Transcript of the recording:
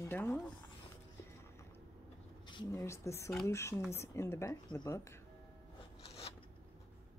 Download. And there's the solutions in the back of the book.